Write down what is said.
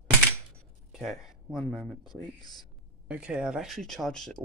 Okay, one moment please. Okay, I've actually charged it.